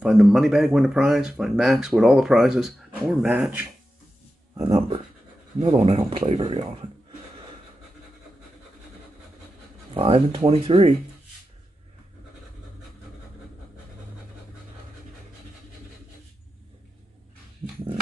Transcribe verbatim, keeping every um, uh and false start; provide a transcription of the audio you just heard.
Find the money bag, win a prize. Find Max, win all the prizes, or match a number. Another one I don't play very often. five and twenty-three.